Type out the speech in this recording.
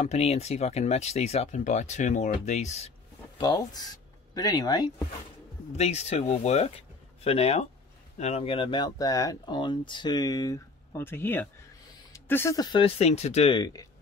Company and see if I can match these up and buy two more of these bolts. But anyway, these two will work for now, and I'm going to mount that onto here. This is the first thing to do.